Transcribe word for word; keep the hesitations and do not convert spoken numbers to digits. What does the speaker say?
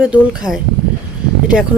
দোল খায়, এটা এখন।